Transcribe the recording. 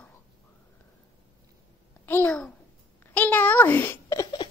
Hello. Hello.